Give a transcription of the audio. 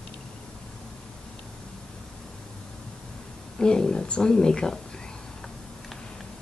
Yeah, you know, it's only makeup.